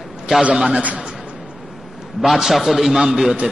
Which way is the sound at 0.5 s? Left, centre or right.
Right.